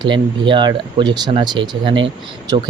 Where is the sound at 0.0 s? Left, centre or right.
Right.